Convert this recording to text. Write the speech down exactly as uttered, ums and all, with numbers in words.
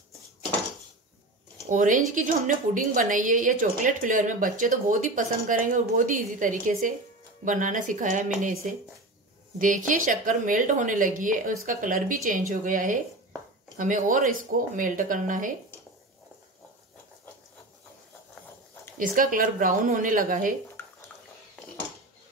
Orange की जो हमने पुडिंग बनाई है ये चॉकलेट फ्लेवर में बच्चे तो बहुत ही पसंद करेंगे और बहुत ही इजी तरीके से बनाना सिखाया मैंने इसे। देखिए शक्कर मेल्ट होने लगी है और उसका कलर भी चेंज हो गया है। हमें और इसको मेल्ट करना है। इसका कलर ब्राउन होने लगा है।